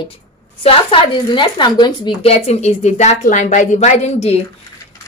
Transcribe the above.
So after this, the next thing I'm going to be getting is the dark line by dividing the